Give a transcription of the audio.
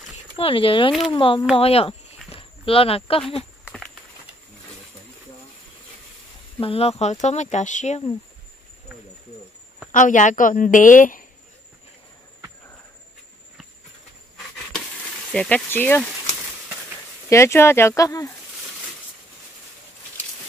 Nó là giờ nó như mò mò vậy. Lo là có. Mình lo khỏi có mấy chả xíu. Ao dạ còn để. Giờ cách chia. Giờ cho có.